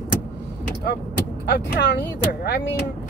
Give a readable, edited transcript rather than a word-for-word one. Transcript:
account either. I mean,